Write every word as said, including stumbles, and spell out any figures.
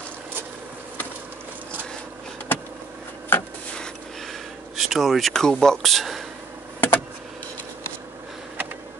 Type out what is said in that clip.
Storage cool box.